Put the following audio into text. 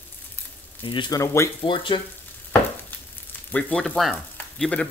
And you're just going to wait for it to brown. Give it